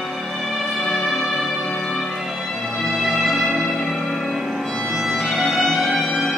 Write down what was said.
(no speech)